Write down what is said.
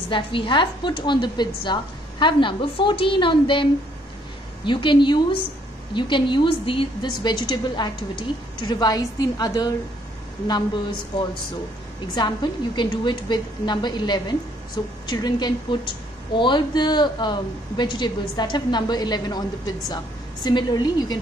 That we have put on the pizza have number 14 on them. You can use this vegetable activity to revise the other numbers also. Example, you can do it with number 11. So children can put all the vegetables that have number 11 on the pizza. Similarly, you can